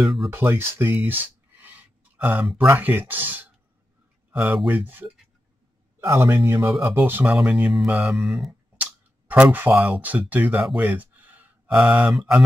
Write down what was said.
Replace these brackets with aluminium. I bought some aluminium profile to do that with, and